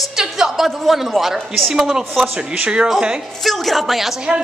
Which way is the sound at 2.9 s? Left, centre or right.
Centre.